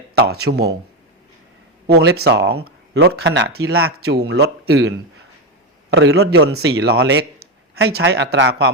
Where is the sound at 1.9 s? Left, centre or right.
Right.